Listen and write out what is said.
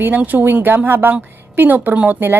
Ng chewing gum habang pinopromote nila.